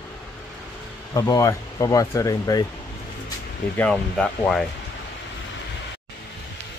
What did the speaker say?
Bye-bye. Bye-bye 13B. You're going that way.